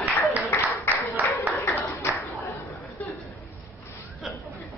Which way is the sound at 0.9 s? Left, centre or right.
Left.